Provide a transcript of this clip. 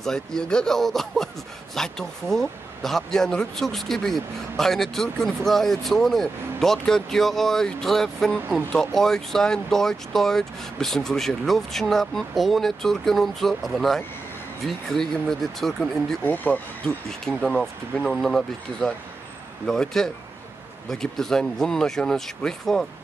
Seid ihr gaga oder was? Seid doch froh. Da habt ihr ein Rückzugsgebiet, eine türkenfreie Zone. Dort könnt ihr euch treffen, unter euch sein, Deutsch, Deutsch, bisschen frische Luft schnappen, ohne Türken und so. Aber nein, wie kriegen wir die Türken in die Oper? Du, ich ging dann auf die Bühne und dann habe ich gesagt, Leute, da gibt es ein wunderschönes Sprichwort.